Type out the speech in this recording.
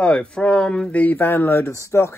So from the van load of stock